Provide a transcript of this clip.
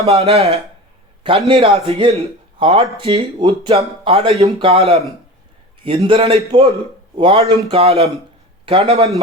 கன்னிராசியில் ஆட்சி உச்சம் அடையும் காலம். இந்திரனைப் போல் வாழும் காலம். கணவன்.